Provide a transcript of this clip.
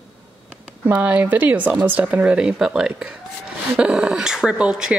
My video's almost up and ready, but like, triple